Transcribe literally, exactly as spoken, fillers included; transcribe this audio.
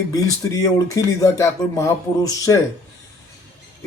ભીલ સ્ત્રીએ ઓળખી લીધા કે આ કોઈ મહાપુરુષ છે.